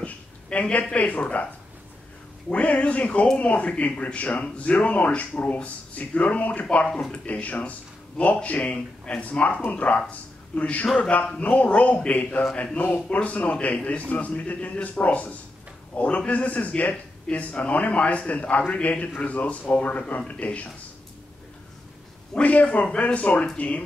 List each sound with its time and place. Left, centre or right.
0.0 s a sound: left
0.9 s a man's voice: left
2.5 s a man's voice: left
22.3 s speech: left